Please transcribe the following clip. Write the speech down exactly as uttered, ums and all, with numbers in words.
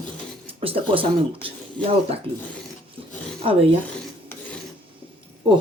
Ось тако саме лучше. Я отак люблю. А ви як?